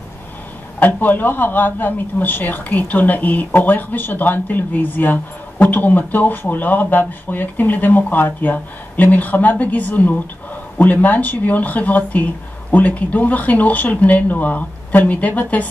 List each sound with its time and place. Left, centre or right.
0.7 s speech: left